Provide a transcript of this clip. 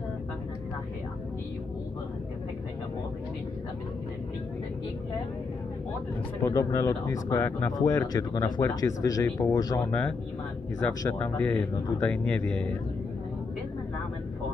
Öffnen Sie nachher die oberen Gepäckfächer vorsichtig, damit Ihnen nichts entgegenfällt. Jest podobne lotnisko jak na Fuercie, tylko na Fuercie jest wyżej położone i zawsze tam wieje. No tutaj nie wieje. Im Namen von